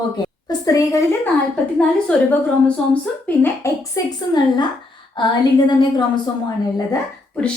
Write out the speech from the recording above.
Okay, അപ്പൊ സ്ത്രീകളിൽ 44 സ്വരൂപ ക്രോമസോംസും പിന്നെ XX എന്നുള്ള ലിംഗനിർണ്ണയ ക്രോമസോമുമാണ് ഉള്ളത്. പുരുഷ.